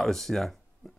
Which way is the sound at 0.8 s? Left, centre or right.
Centre.